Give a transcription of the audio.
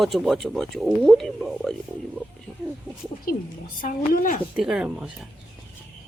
বচো বচো বচো, ওরে বাবা, ওরে বাবা। কি মশাগুলো না, সত্যিকারের মশা।